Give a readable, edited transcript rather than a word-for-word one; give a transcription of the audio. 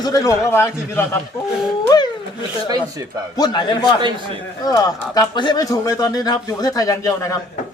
สุดในโลกระหว่างที่พี่น้องครับโอ้ย Expensive though. พูดไหนกันบ่ Expensive. เออกลับประเทศไม่ถูกเลยตอนนี้นะครับ อยู่ประเทศไทยอย่างเดียวนะครับ